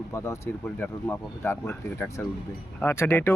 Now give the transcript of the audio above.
বাঁধা হচ্ছে, এরপরে ডেটর মাপ হবে, তারপর থেকে ট্যাক্সার উঠবে। আচ্ছা, ডেটও।